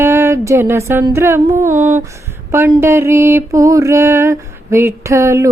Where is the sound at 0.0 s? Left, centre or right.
Centre.